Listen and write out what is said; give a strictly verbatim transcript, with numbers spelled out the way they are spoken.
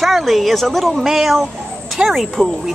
Charlie is a little male Terry Poo, we